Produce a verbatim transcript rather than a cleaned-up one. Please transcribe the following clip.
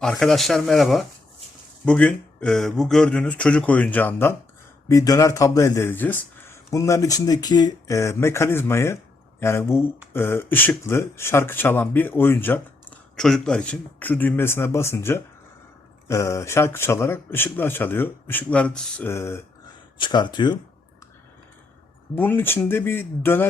Arkadaşlar merhaba. Bugün e, bu gördüğünüz çocuk oyuncağından bir döner tablo elde edeceğiz. Bunların içindeki e, mekanizmayı, yani bu e, ışıklı şarkı çalan bir oyuncak çocuklar için, şu düğmesine basınca e, şarkı çalarak ışıklar çalıyor. Işıklar e, çıkartıyor. Bunun içinde bir döner